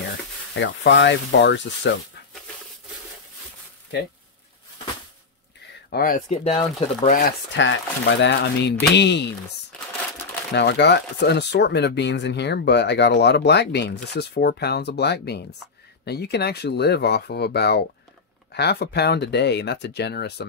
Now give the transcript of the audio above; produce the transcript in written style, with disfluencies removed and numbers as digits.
Here. I got 5 bars of soap. Okay. All right, let's get down to the brass tacks, and by that I mean beans. Now I got an assortment of beans in here, but I got a lot of black beans. This is 4 pounds of black beans. Now you can actually live off of about half a pound a day, and that's a generous